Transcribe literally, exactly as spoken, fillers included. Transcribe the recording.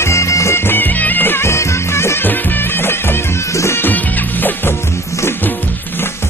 (no speech)